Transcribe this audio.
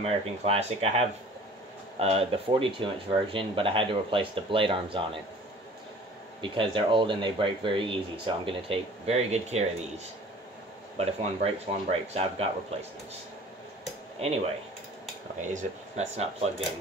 American Classic. I have the 42-inch version, but I had to replace the blade arms on it because they're old and they break very easy, so I'm going to take very good care of these. But if one breaks, one breaks. I've got replacements. Anyway, okay, is it? That's not plugged in.